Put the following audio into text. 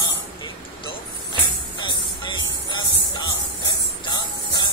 1 2।